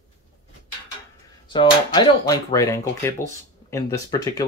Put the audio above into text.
So I don't like right angle cables in this particular